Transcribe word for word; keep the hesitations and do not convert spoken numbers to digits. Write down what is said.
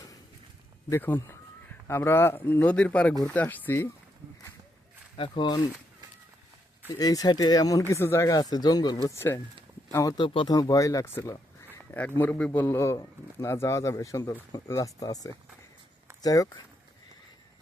দেখুন, আমরা নদীর পাড়ে ঘুরতে আসছি। এখন এই সাইডে এমন কিছু জায়গা আছে জঙ্গল, বুঝছেন? আমার তো প্রথমে ভয় লাগছিল। এক মুরব্বী বলল না যাওয়া যাবে, সুন্দর রাস্তা আছে। যাই হোক।